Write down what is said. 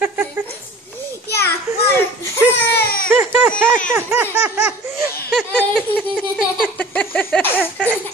Yeah, water.